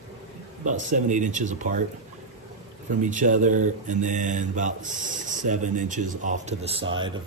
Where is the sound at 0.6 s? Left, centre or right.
Right.